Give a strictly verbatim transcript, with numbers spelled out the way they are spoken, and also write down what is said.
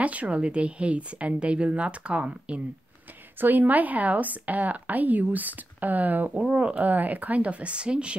Naturally, they hate and they will not come in. So in my house, uh, I used uh, or uh, a kind of essential.